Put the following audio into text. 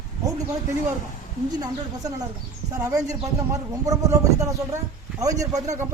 Outlook வந்து தெளிவாக இருக்கும். இன்ஜின் 100% நல்லா இருக்கும் சார். அவெஞ்சர் பார்த்தீங்கன்னா மார்க்கெட் ரொம்ப ரொம்ப லோ பட்ஜெட் தான் நான் சொல்கிறேன். அவெஞ்சர் பார்த்தீங்கன்னா.